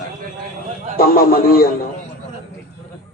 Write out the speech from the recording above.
ತಮ್ಮ ಮನವಿಯನ್ನು.